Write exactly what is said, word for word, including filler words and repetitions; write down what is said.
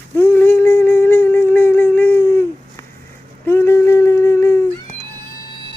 Ling, ling, ling, ling, ling, ling, ling, ling, ling. Ling, ling, ling, ling, ling, ling.